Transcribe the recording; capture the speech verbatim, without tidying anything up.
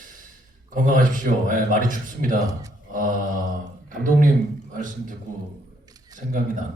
건강하십시오. 예, 많이 춥습니다. 아, 감독님 말씀 듣고 생각이 난.